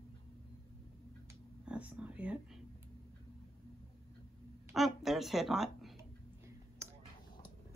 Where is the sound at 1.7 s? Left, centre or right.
Centre.